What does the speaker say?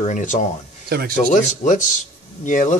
And it's on. Does that make sense to you? So let's